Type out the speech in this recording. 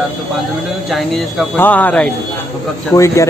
400-500 metre Chinese का कोई हाँ हाँ राइट, तो कोई।